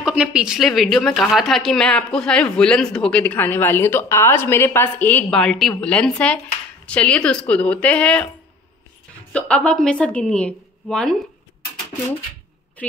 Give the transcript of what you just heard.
अपने पिछले वीडियो में कहा था कि मैं आपको सारे वुलन्स धो के दिखाने वाली हूँ, तो आज मेरे पास एक बाल्टी वुलन्स है। चलिए तो उसको धोते हैं। तो अब आप मेरे साथ गिनिए, 1 2 3।